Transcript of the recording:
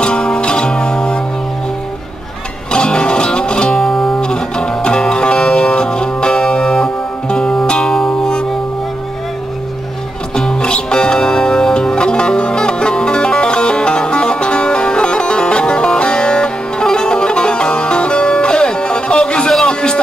Evet, o güzel alkışlar.